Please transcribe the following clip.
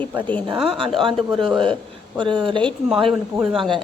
பார்த்தீங்கன்னா அந்த அந்த ஒரு ஒரு லைட் மாதிரி ஒன்று போடுவாங்க.